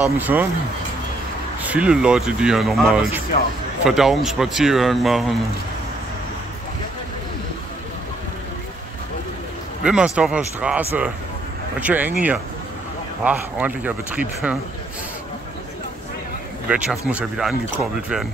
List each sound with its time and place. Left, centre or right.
0.0 s speech: centre
1.6 s speech: centre
9.8 s speech: centre
16.6 s speech: centre